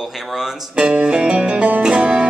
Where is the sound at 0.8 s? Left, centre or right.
Right.